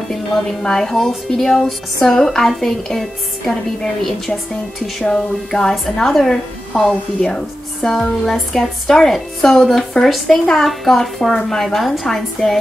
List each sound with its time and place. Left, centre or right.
0.1 s a woman's voice: centre